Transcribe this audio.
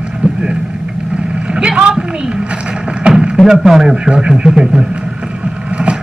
Get off of me. You got felony obstruction. She kicked me.